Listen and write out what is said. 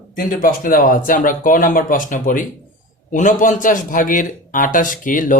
তিনটি প্রশ্ন দেওয়া আছে, আমরা ক নাম্বার প্রশ্ন পড়ি। 49 ভাগের 28 কি?